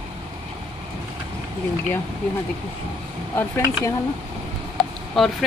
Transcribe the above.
गिर गया, यहाँ देखिए। और फ्रेंड्स यहाँ ना, और।